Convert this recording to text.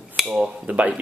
For the baby.